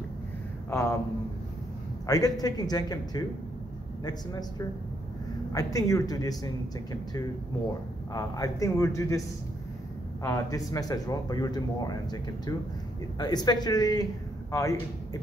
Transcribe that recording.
Are you guys taking GenChem 2 next semester? I think you'll do this in GenChem 2 more. I think we'll do this this semester as well, but you'll do more in GenChem 2. Especially if